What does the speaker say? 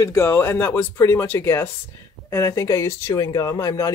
Go, and that was pretty much a guess. And I think I used chewing gum. I'm not